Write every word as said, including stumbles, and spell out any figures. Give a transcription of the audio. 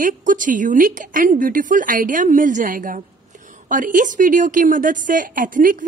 कुछ unique and beautiful idea मिल जाएगा। और इस वीडियो की मदद से एथनिक।